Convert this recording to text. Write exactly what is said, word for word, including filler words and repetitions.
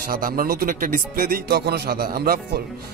সাদা। আমরা নতুন একটা ডিসপ্লে দিই তখনও সাদা। আমরা।